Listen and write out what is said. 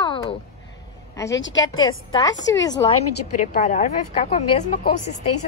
A gente quer testar se o slime de preparar vai ficar com a mesma consistência.